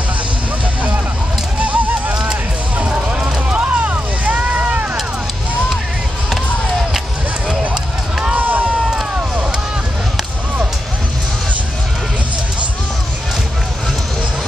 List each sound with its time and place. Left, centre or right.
1.6 s music: right
2.8 s basketball bounce: right
3.4 s run: right
6.3 s basketball bounce: centre
7.7 s a sound: centre
8.4 s run: right